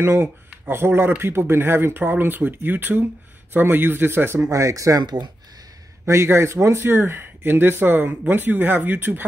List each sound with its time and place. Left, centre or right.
0.0 s speech: right
4.4 s speech: right
5.0 s speech: right
6.0 s speech: right